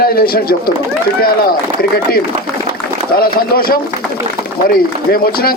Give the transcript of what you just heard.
Congratulation చెప్తున్నాం Chityal cricket team. చాలా సంతోషం. మరి మేము వచ్చినాక.